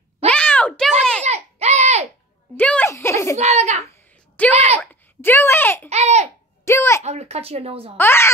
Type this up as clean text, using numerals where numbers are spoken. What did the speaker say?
Now! Do it! Do it! Do it! Do it! Do it! I will cut your nose off. Ah!